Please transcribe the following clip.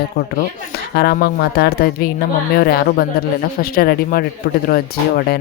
ಕೊಟ್ಟರು. ಆರಾಮಾಗಿ ಮಾತಾಡ್ತಾಯಿದ್ವಿ. ಇನ್ನು ಮಮ್ಮಿಯವ್ರು ಯಾರೂ ಬಂದಿರಲಿಲ್ಲ. ಫಸ್ಟೇ ರೆಡಿ ಮಾಡಿ ಇಟ್ಬಿಟ್ಟಿದ್ರು ಅಜ್ಜಿ ವಡೆನ.